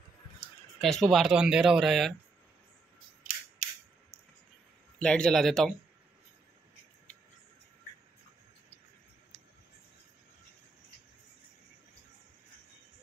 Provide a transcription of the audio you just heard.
कैसे बाहर तो अंधेरा हो रहा है यार, लाइट जला देता हूँ।